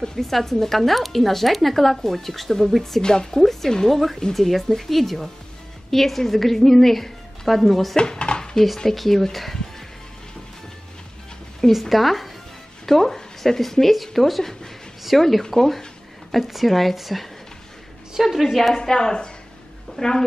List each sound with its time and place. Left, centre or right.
0.0 s speech: centre
3.0 s speech: centre
3.3 s speech: centre
7.9 s dishes: centre
8.7 s speech: centre
11.7 s speech: centre
18.8 s speech: centre